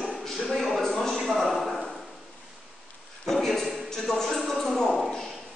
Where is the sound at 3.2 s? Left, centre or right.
Centre.